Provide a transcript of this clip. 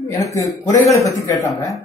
எனக்கு குறைகளை பத்தி கேட்டாங்க.